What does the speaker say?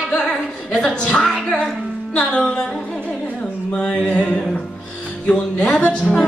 Tiger is a tiger, not a lamb, my dear. You'll never turn.